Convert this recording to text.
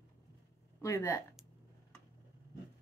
Look at that.